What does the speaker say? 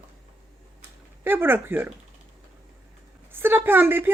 Ve bırakıyorum. Sıra pembe ipin.